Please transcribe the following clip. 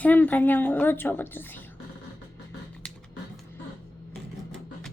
같은 방향으로 접어주세요.